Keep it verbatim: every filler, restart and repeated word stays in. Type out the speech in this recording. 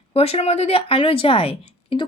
কোষের মধ্যে দিয়ে আলো যায়, কিন্তু।